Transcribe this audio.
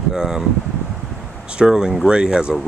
Sterling Gray has a